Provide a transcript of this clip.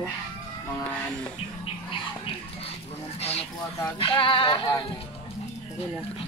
Mga ano. 5 taon na po ata. O, ano. Okay na.